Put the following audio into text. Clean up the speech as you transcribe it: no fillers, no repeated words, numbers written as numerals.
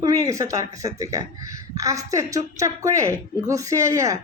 কমিয়ে গেছে তার কাছে থেকে। আস্তে চুপচাপ করে গুছিয়ে।